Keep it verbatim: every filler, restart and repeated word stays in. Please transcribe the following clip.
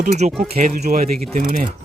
도 좋고 개도 좋아야 되기 때문에.